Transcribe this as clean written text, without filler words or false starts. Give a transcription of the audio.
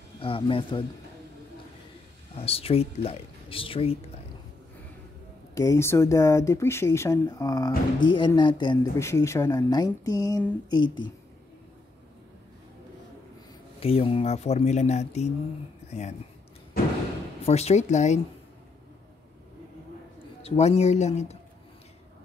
Method. Straight line. Straight line. Okay, so the depreciation on DN natin, depreciation on 1980. Okay, yung formula natin, ayan. For straight line, so 1 year lang ito.